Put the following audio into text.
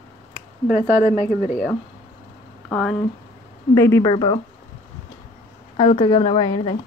But I thought I'd make a video on baby Burbo. I look like I'm not wearing anything.